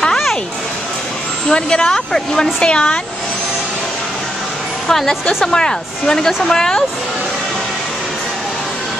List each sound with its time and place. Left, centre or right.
1.5 s speech: centre
4.8 s a woman's voice: centre